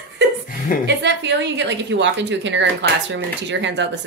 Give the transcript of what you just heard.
It's that feeling you get like if you walk into a kindergarten classroom and the teacher hands out the